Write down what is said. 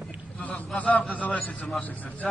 Хто назавжди залишиться в наших серцях.